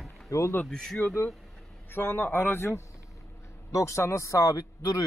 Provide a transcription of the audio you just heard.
Yolda düşüyordu. Şu anda aracım 90'a sabit duruyor.